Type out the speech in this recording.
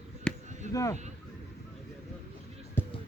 Güzel.